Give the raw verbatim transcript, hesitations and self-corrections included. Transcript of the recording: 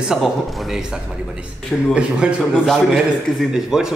Ist aber auch. Oh nee, ich sag's mal lieber nicht. Ich, nur, ich wollte schon sagen, du hättest gesehen. Ich wollte schon.